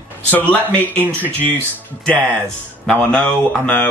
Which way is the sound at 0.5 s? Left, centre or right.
Left.